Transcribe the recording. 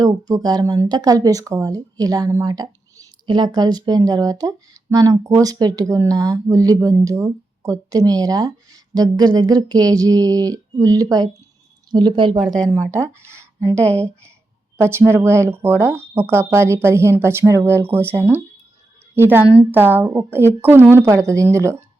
ఉప్పు కారం అంతా కలిపేసుకోవాలి ఇలా అన్నమాట. ఇలా కలిసిపోయిన తర్వాత మనం కోసి పెట్టుకున్న ఉల్లిబందు, కొత్తిమీర, దగ్గర దగ్గర కేజీ ఉల్లిపాయలు పడతాయి అన్నమాట. అంటే పచ్చిమిరపకాయలు కూడా ఒక 10-15 పచ్చిమిరపకాయలు కోసాను. ఇదంతా ఎక్కువ నూనె పడుతుంది ఇందులో.